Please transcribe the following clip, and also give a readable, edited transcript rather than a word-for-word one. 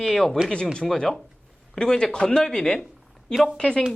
뭐 이렇게 지금 준 거죠. 그리고 이제 겉넓이는 이렇게 생긴.